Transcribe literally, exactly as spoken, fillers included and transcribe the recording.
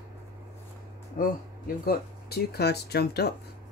Oh, you've got two cards jumped up.